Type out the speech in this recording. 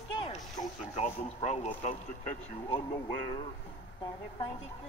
Scared. Ghosts and goblins prowl about to catch you unaware. Better find a good.